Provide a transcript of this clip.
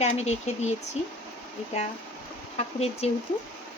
আমি রেখে দিয়েছি, এটা ঠাকুরের যেহেতু।